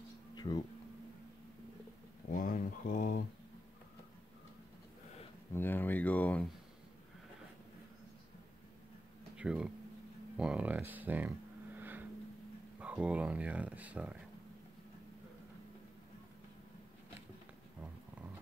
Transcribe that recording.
Through one hole, and then we go on through more or less same hole on the other side.